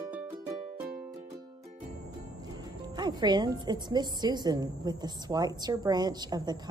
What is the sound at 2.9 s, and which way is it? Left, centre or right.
A woman's voice, centre.